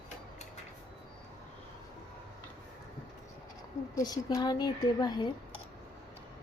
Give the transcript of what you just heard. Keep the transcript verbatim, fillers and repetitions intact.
खूप अशी घाण येते बाहेर.